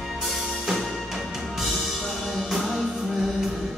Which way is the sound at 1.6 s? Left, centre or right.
Centre.